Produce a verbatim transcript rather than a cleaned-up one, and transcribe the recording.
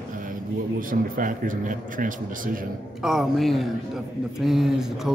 Uh, what were some of the factors in that transfer decision? Oh man, the, the fans, the coach.